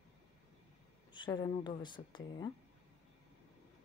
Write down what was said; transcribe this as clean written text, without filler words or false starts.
Ширину до висоти.